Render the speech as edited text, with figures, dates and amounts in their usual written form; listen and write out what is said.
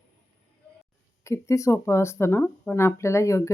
किती सोपं असतं ना, पण आपल्याला योग्य.